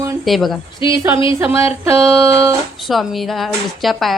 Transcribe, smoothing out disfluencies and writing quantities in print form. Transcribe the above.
ते बघा. श्री स्वामी समर्थ. स्वामीच्या पाया.